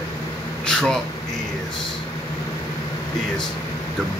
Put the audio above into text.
Trump is the